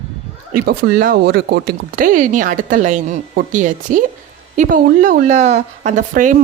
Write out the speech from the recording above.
இப்போ ஃபுல்லாக ஒரு கோட்டிங் கொடுத்துட்டு இனி அடுத்த லைன் ஒட்டியாச்சு. இப்போ உள்ளே உள்ள அந்த ஃப்ரேம்.